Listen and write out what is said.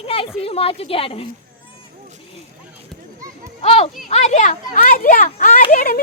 ആയി മാറ്റുകയാണ്. ഓ, ആര്യ, ആര്യ, ആര്യയുടെ.